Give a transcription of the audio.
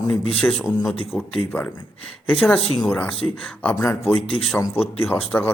আপনি বিশেষ উন্নতি করতেই পারবেন। এছাড়া সিংহ রাশি, আপনার পৈতৃক সম্পত্তি হস্তগত।